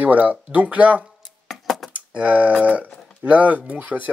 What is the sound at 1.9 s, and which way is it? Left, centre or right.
Typing, right.